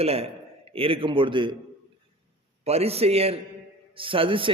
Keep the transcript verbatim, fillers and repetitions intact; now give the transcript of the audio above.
இருக்கும் பொழுது பரிசேயர் சதுசேயர்.